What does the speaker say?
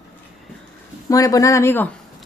Bueno, pues nada, amigos.